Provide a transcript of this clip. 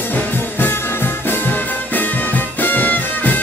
(no speech)